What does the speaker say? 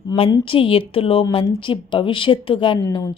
మంచి ఎత్తులో మంచి భవిష్యత్తుగా నిన్ను.